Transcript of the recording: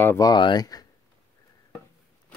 Lavai.